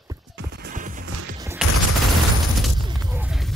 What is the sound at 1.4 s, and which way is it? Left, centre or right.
Fusillade, centre.